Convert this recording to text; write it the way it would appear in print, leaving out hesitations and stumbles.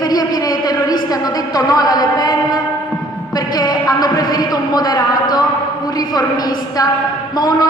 Piene di terroristi hanno detto no alla Le Pen perché hanno preferito un moderato, un riformista, ma uno